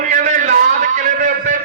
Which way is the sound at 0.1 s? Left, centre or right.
Right.